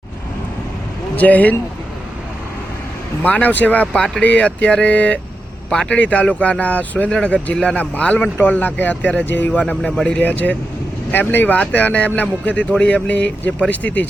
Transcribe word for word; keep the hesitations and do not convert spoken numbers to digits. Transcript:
જય હિન્દ. માનવ સેવા પાટડી અત્યારે પાટડી તાલુકાના સુરેન્દ્રનગર જિલ્લાના માલવણ ટોલ નાકે અત્યારે જે યુવાન અમને મળી રહ્યા છે, એમની વાત અને એમના મુખેથી થોડી એમની જે પરિસ્થિતિ.